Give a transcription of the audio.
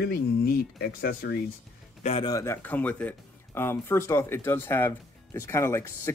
Really neat accessories that come with it. First off, it does have this kind of like